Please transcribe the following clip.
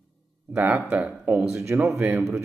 Data 11 de novembro.